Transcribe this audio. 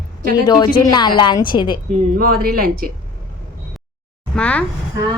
ఈరోజు నా లంచ్ ఇది. మాదిరి లంచ్. మా.